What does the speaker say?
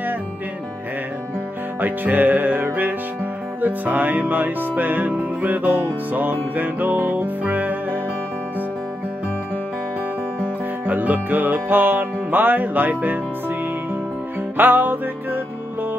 Hand in hand, I cherish the time I spend with old songs and old friends. I look upon my life and see how the good Lord.